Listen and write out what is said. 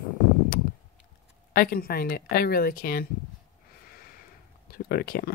I can find it. I really can. So go to camera.